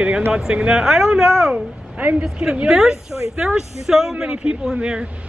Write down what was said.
Kidding, I'm not singing that. I don't know. I'm just kidding. You don't get a choice. There are so many people in there.